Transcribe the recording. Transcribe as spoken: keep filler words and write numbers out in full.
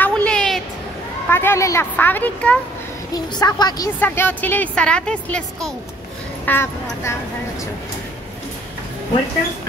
Outlet, Patio Outlet La Fábrica, en San Joaquín, Santiago, Chile, Zarates, let's go. Ah, Puertas.